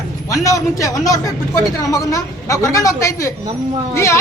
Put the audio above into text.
One hour ಮುಂಚೆ, 1 hour ಬೇಕು ಬಿಟ್ಕೊಟ್ಟಿದ್ರೆ ನಮ್ಮ ಮಗನ್ನ ನಾವು ಕರ್ಕೊಂಡು ಹೋಗ್ತಾ ಇದ್ವಿ. ನಮ್ಮ ಈ.